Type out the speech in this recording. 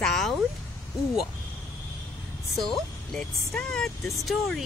Sound U. So let's start the story.